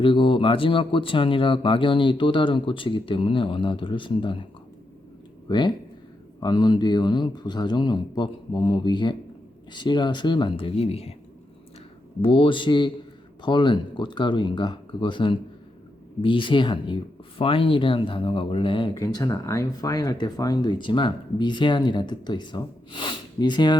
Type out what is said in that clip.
그리고 마지막 꽃이 아니라 막연히 또 다른 꽃이기 때문에 another를 쓴다는 거. 왜? 완문 뒤에 오는 부사적 용법, 뭐뭐 위해, 씨앗을 만들기 위해. 무엇이 pollen, 꽃가루인가? 그것은 미세한, 이 fine이라는 단어가 원래 괜찮아. I'm fine 할 때 fine도 있지만 미세한이라는 뜻도 있어. 미세한.